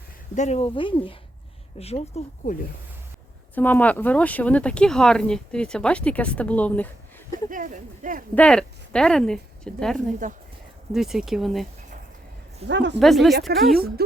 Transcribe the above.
Деревовині жовтого кольору. Це мама вирощує, вони такі гарні. Дивіться, бачите, яке стебло в них. Дерен, дерен. Дерени чи дерни? Да. Дивіться, які вони. Без Зараз вони листків. якраз.